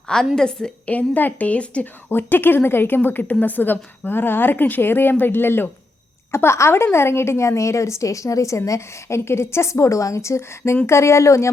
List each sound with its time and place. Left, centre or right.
0.3 s a woman's voice: centre
0.9 s a woman's voice: left
2.0 s a woman's voice: left